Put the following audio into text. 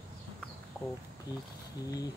Kopi ki.